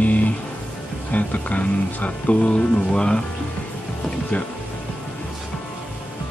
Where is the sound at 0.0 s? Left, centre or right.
Left.